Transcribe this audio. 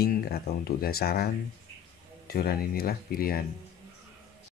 Atau untuk dasaran, joran inilah pilihan.